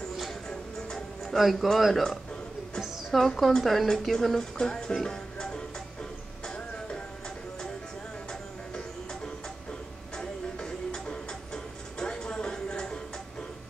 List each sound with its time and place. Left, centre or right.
0.5 s music: centre
1.2 s a man's voice: centre
2.8 s a sound: centre
3.6 s speech: centre
5.0 s music: centre
10.1 s music: centre